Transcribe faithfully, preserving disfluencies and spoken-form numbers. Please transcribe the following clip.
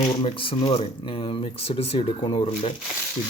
Mix എന്ന് പറയും, mixed seed കൊണൂറിന്റെ.